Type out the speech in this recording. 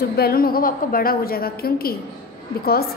जो बैलून होगा वो आपका बड़ा हो जाएगा, क्योंकि because.